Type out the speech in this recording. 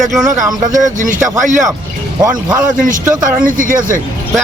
দেখলো না আমরা যে জিনিসটা পাইলাম, অন ফালা জিনিসটাও তারা নিতে গিয়েছে। তো।